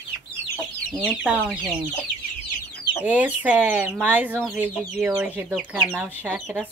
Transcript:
Então, gente, esse é mais um vídeo de hoje do canal Chácara.